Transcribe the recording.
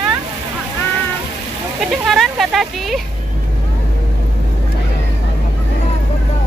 Kedengaran nggak tadi?